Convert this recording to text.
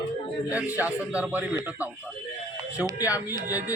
कुठल्याच शासन दरबारी भेटत नव्हता. शेवटी आम्ही जे जे